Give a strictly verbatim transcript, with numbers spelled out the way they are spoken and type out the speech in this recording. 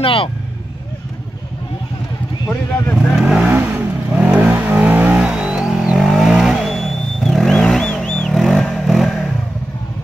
Now. Put it at the center.